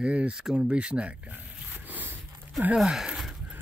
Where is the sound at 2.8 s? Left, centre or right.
Centre.